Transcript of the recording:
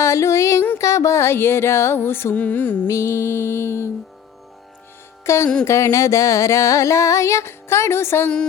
ఇంక బాయరావు సుమ్మి. కంకణదారాలయ కడు.